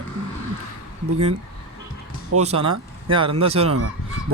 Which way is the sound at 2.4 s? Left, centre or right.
Centre.